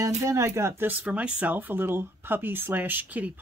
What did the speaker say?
And then I got this for myself, a little puppy slash kitty.